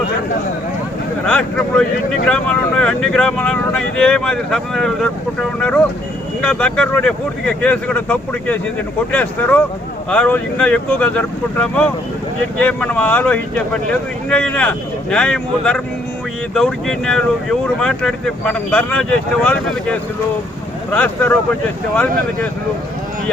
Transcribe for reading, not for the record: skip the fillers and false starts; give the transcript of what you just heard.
రాష్ట్రంలో ఎన్ని గ్రామాలు ఉన్నాయో అన్ని గ్రామాలలో ఉన్నాయి ఇదే మాదిరి సంబంధాలు జరుపుకుంటూ ఉన్నారు. ఇంకా దగ్గరలోనే పూర్తిగా కేసు కూడా తప్పుడు కేసు దీన్ని కొట్టేస్తారు. ఆ రోజు ఇంకా ఎక్కువగా జరుపుకుంటాము. దీనికి ఏం మనం ఆలోచించే పని లేదు. ఇంకా న్యాయము, ధర్మము, ఈ దౌర్జన్యాలు ఎవరు మాట్లాడితే, మనం ధర్నా చేస్తే వాళ్ళ మీద కేసులు, రాస్తారోకో చేస్తే వాళ్ళ మీద కేసులు. ఈ